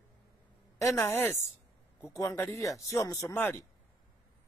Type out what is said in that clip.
NIS kukuangalilia sio Msomali.